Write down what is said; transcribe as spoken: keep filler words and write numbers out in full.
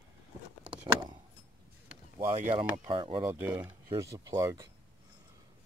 So while I got them apart, what I'll do, here's the plug.